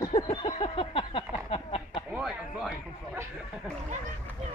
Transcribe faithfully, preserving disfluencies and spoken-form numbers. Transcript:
All right, I'm fine, I'm fine.